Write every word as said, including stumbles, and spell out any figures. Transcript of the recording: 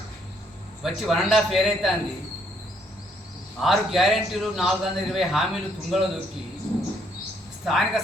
వచ్చి one and half year అవుతుంది. ఆరు గ్యారెంటీలు, నాలుగు వందల ఇరవై హామీలు తుంగలో దొక్కి స్థానిక.